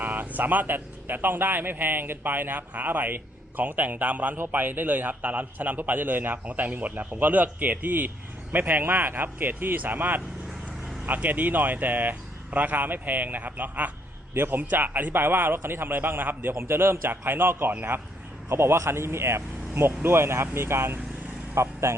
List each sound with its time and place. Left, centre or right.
0.0 s a sound: right
0.3 s speech: right
6.8 s speech: right
14.3 s speech: right
14.7 s a man's voice: right
21.5 s vehicle: right